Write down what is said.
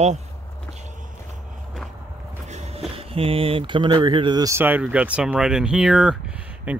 And coming over here to this side, we've got some right in here and